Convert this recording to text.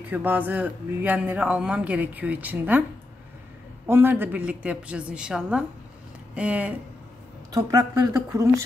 Bazı büyüyenleri almam gerekiyor içinden. Onları da birlikte yapacağız inşallah. Toprakları da kurumuş.